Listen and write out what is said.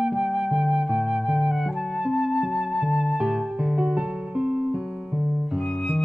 (no speech)